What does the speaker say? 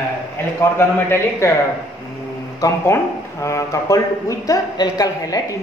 Organometallic compound coupled with the alkyl halide.